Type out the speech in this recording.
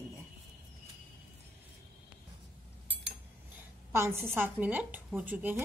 5 से 7 मिनट हो चुके हैं।